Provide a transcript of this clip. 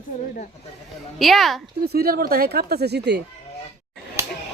ইয়া। তুমি সুইটার পরতে হ্যাঁ, কাঁপতাছে শীতে।